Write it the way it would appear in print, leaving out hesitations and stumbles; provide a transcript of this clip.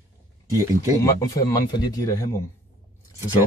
Dir entgegen. Und man verliert jede Hemmung. Das ist